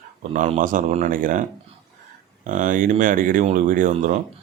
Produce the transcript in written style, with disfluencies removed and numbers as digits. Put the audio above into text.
ஒரு 4 மாதம் இருக்கும்னு நினைக்கிறேன். இனிமேல் அடிக்கடி உங்களுக்கு வீடியோ வந்துடும்.